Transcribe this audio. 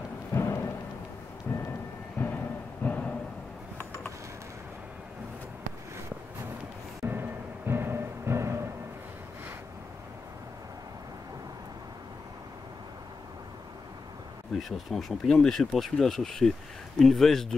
Oui, ça c'est un champignon, mais c'est pas celui-là, ça c'est une veste de